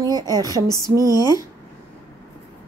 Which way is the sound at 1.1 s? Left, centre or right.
Centre.